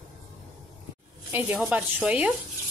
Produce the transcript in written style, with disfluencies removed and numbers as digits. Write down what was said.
ادي اهو بعد شوية.